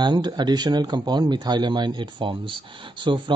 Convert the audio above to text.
And additional compound methylamine it forms. So